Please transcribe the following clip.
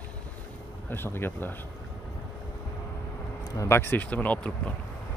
Mana shunaqa gaplar. Backstage'da mana olib turibman.